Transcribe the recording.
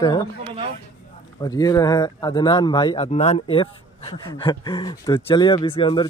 हैं। और ये रहे अदनान भाई, अदनान एफ। तो चलिए अब इसके अंदर।